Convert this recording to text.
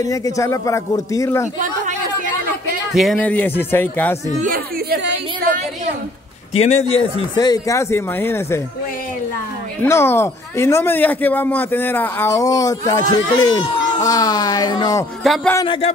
Tenía que echarla para curtirla. ¿Y cuántos años tiene la Estela? Tiene 16 casi. 16 años. Tiene 16 casi, imagínense. No, y no me digas que vamos a tener a otra chiclín. Ay, no. Campana, campana.